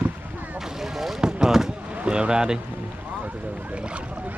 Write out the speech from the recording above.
Rồi, đèo ra đi.